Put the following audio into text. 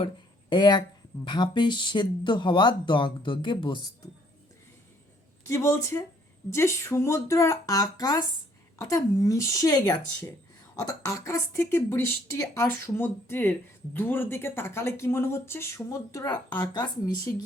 এক ভাপে সেদ্ধ হওয়া দগদগে বস্তু। কি বলছে? যে সমুদ্র আর আকাশ অর্থাৎ মিশে গেছে, অর্থাৎ আকাশ থেকে বৃষ্টি আর সমুদ্রের দূর দিকে তাকালে কি মনে হচ্ছে? সমুদ্র আর আকাশ মিশে।